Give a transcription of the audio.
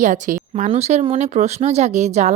আছে। মানুষের মনে প্রশ্ন জাগে, জ্বালা।